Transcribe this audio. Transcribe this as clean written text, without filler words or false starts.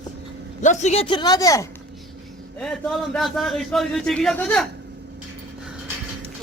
La su getirin hadi. Evet oğlum, ben sana kışma video çekeceğim dedim.